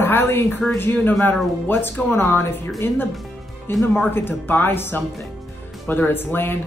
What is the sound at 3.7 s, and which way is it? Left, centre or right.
Speech, left.